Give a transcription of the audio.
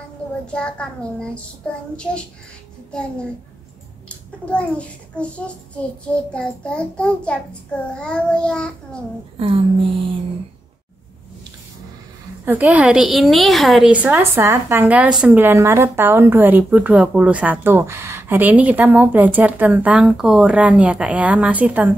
Kami masih Tuhan Yesus di dalam Tuhan Yesus Kristus di dalam. Amin. Oke, hari ini hari Selasa, tanggal 9 Maret tahun 2021. Hari ini kita mau belajar tentang koran ya Kak ya. Masih tentang